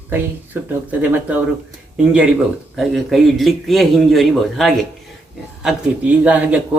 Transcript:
ಕೈ ಸುಟ್ಟು ಹೋಗ್ತದೆ ಮತ್ತು ಅವರು ಹಿಂಜರಿಬಹುದು, ಕೈ ಇಡಲಿಕ್ಕೆ ಹಿಂಜರಿಬಹುದು, ಹಾಗೆ ಆಗ್ತಿತ್ತು. ಈಗ ಹಾಗೆ.